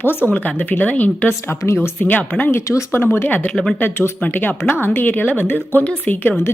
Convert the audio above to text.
Suppose உங்களுக்கு அந்த ஃபீல்டில் தான் இன்ட்ரெஸ்ட் அப்படின்னு யோசிச்சிங்க அப்படின்னா நீங்கள் சூஸ் பண்ணும்போதே அது ரிலவெண்ட்டாக சூஸ் பண்ணிட்டீங்க அப்படின்னா அந்த ஏரியாவில் வந்து கொஞ்சம் சீக்கிரம் வந்து.